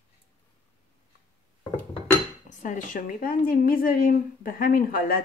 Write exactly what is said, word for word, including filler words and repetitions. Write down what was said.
سرش رو می‌بندیم، می‌ذاریم به همین حالت.